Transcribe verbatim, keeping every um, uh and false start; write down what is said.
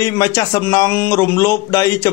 ម្ចាស់សំណង់រំលោភដី។